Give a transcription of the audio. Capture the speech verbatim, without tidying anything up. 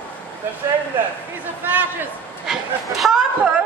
He's a shameless. He's a fascist. Harper.